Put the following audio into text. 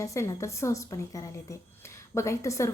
असेल ना तर सहजपणे करायला येते. बघा इथं सर्व.